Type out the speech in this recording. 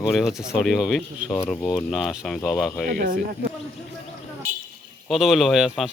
করে হচ্ছে সরি হবে। সর্বনাশ, আমি তো অবাক হয়ে গেছি। কত বললো ভাইয়া? 5।